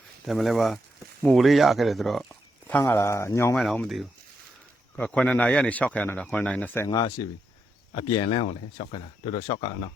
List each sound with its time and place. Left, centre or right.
0.3 s speech: centre
8.2 s speech: left